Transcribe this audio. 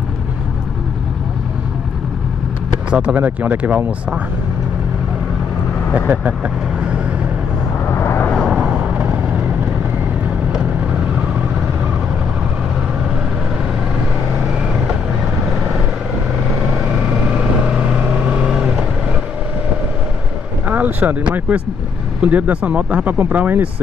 Só tô vendo aqui onde é que vai almoçar. Ah, Alexandre, mas com o dinheiro dessa moto dava pra comprar um NC.